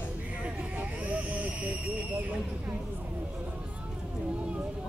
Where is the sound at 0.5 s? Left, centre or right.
Right.